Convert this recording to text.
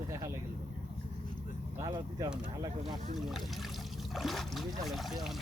হালা গেল। ভালো দিতে হবে না, হালা করে মাছ কিনে।